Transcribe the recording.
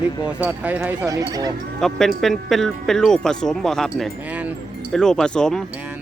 นิโกซอดไทยไทยซอดนิโก ก็เป็นลูกผสมบ่ครับเนี่ย แมน เป็นลูกผสม แมน